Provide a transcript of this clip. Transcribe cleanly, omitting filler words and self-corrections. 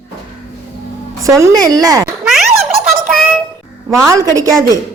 சொன்னேன்ல, வால் கடிக்காது.